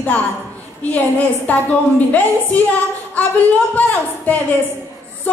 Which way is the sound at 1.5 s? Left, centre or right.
Left.